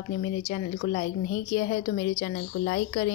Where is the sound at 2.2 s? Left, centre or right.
Left.